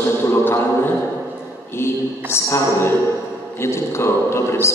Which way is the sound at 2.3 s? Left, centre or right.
Left.